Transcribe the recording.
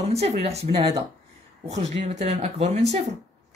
من صفر، الا حسبنا هذا وخرج لنا مثلا أكبر من صفر.